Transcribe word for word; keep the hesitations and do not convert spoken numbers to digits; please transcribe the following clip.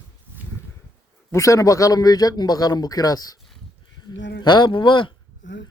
Bu sene bakalım verecek mi bakalım bu kiraz? Ha baba?